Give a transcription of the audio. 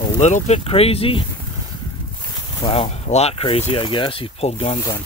A little bit crazy. Well, a lot crazy, I guess. He pulled guns on